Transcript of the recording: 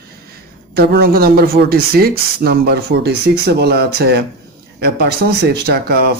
তারপর অঙ্ক number 46। Number 46-এ বলা আছে, a person saves taka.